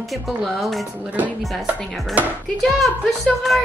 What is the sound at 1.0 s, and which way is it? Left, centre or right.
Speech, right.